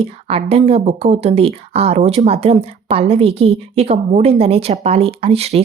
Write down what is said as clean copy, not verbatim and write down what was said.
అడ్డంగా బుక్ అవుతుంది. ఆ రోజు మాత్రం పల్లవికి ఇక మూడిందనే చెప్పాలి అని శ్రీ.